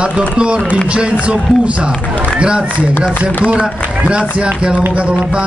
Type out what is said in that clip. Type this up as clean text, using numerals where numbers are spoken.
Al dottor Vincenzo Busa, grazie, grazie ancora, grazie anche all'avvocato Labate.